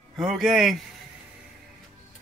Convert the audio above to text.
Okay.